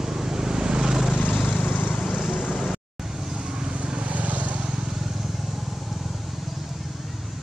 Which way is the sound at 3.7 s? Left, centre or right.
Right.